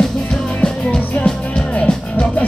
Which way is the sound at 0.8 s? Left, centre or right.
Left.